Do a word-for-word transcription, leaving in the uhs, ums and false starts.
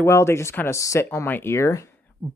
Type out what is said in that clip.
Well, they just kind of sit on my ear.